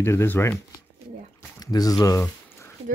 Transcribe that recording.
Did this, right? Yeah. This is a.